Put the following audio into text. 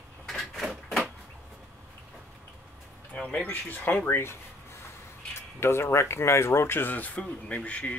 You know, maybe she's hungry, doesn't recognize roaches as food. Maybe she